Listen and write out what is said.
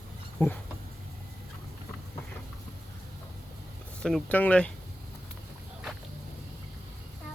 สนุกจังเลย